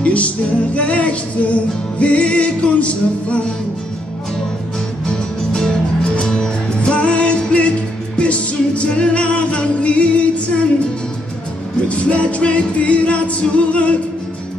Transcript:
Ist der rechte Weg unser Wein. Weitblick bis zum Tellerrand mieten, mit Flatrate wieder zurück.